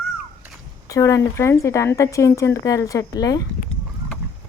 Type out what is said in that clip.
చూడండి ఫ్రెండ్స్, ఇటంతా చింతకాయల చెట్లే.